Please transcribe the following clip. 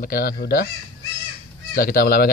Dengan sudah. Setelah kita melambaikan.